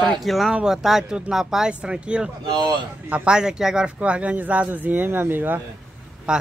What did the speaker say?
Tranquilão, boa tarde, tudo na paz, tranquilo? Na hora. Rapaz, aqui agora ficou organizadozinho, hein, meu amigo, ó. É.